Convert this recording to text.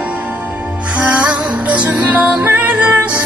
How does a moment last?